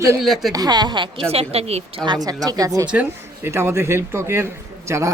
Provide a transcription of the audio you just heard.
নিলে একটা গিফট। হ্যাঁ, কিছু একটা গিফট। আচ্ছা, ঠিক আছে। বলছেন এটা আমাদের হেল্প টকের যারা।